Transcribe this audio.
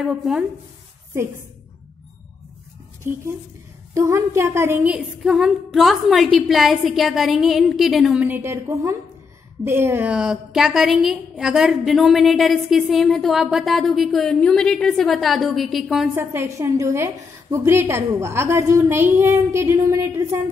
5/6, ठीक है। तो हम क्या करेंगे, इसको हम क्रॉस मल्टीप्लाई से क्या करेंगे, इनके डिनोमिनेटर को हम क्या करेंगे, अगर डिनोमिनेटर इसके सेम है तो आप बता दोगे, न्यूमरेटर से बता दोगे कि कौन सा फ्रैक्शन जो है वो ग्रेटर होगा। अगर जो नहीं है उनके डिनोमिनेटर से हम।